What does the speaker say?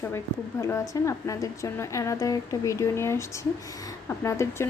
সবাই খুব ভালো আছেন। আপনাদের জন্য অ্যানাদার একটা ভিডিও নিয়ে আসছি। আপনাদের জন্য।